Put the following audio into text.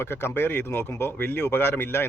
ഒക്കെ കമ്പയർ ചെയ്ത് നോക്കുമ്പോൾ വലിയ ഉപകാരമില്ല.